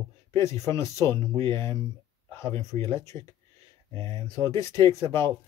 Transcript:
Basically from the sun we having free electric. So this takes about